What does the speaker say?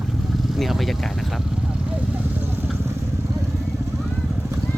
นี่ครับบรรยากาศนะครับ